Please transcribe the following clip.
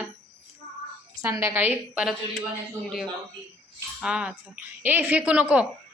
संध्याकाळी परत व्हिडिओ. हा, ए, फेकू नको.